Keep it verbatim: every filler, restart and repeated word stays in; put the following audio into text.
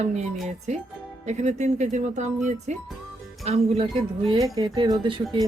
নিয়ে নিয়েছি। এখানে তিন কেজির মতো আম নিয়েছি। আমগুলোকে ধুয়ে কেটে রোদে শুকিয়ে।